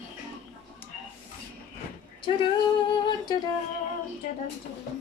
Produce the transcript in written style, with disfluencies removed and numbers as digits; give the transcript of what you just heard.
Tadam! Tadam! Tadam! Tadam!